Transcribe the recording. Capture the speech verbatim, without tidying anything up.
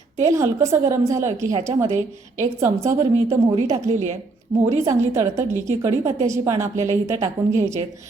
तेल हलकंसं गरम झालं की ह्याच्यामध्ये एक चमचाभर मी इथं मोहरी टाकलेली आहे. मोहरी चांगली तडतडली की कढीपत्त्याची पानं आपल्याला इथं टाकून घ्यायचे आहेत.